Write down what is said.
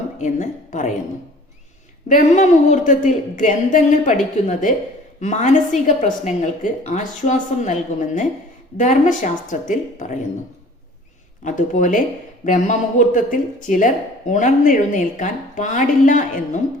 എന്ന് പറയുന്നു. ബ്രഹ്മമുഹൂർത്തത്തിൽ ഗ്രന്ഥങ്ങൾ പഠിക്കുന്നത് മാനസിക പ്രശ്നങ്ങൾക്ക് ആശ്വാസം നൽകുമെന്ന് ധർമ്മശാസ്ത്രത്തിൽ പറയുന്നു. അതുപോലെ ബ്രഹ്മമുഹൂർത്തത്തിൽ ചിലർ ഉണർന്നെഴുന്നേൽക്കാൻ പാടില്ല എന്നും.